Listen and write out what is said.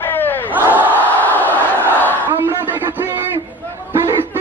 আমরা দেখেছি। ফিলিস্তিন।